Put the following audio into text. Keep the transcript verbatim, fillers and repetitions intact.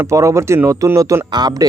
পরবর্তী নতুন নতুন আপডেট।